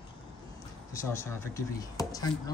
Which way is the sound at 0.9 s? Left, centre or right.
Centre.